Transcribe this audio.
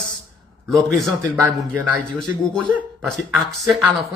Lè w prezante l bay moun ki an Ayiti yo, se gwo koze. Paske aksè a lanfans.